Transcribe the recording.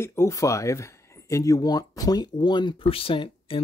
805, and you want 0.1%